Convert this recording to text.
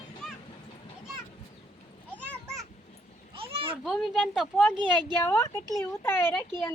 ભૂમિબેન તો પોગી ગયા હો, કેટલી ઉતાવળ રાખી.